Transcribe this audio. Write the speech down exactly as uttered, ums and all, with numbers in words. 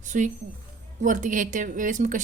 सुई वरती घ्यायच्या वेळेस मी कशी.